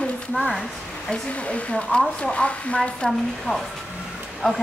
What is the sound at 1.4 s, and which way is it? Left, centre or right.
Speech, left.